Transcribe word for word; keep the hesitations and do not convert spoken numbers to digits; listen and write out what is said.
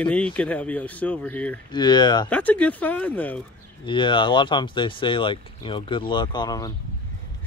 And then you could have your silver here. Yeah. That's a good find though. Yeah, a lot of times they say like, you know, good luck on them, and